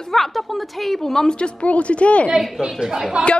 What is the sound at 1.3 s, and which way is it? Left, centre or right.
Speech, left.